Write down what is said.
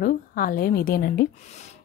ఆలయం ఇదేనండి.